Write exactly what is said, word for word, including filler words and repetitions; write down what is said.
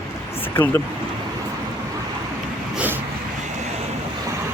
Sıkıldım.